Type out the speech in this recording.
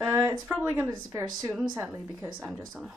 It's probably gonna disappear soon, sadly, because I'm just on a